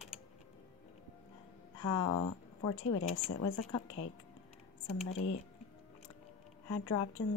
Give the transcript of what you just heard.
How fortuitous, it was a cupcake somebody had dropped in.